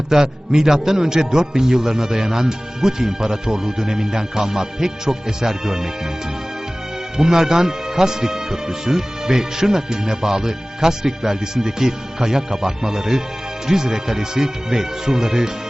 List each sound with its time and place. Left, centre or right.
0.1 s speech: centre
7.2 s speech: centre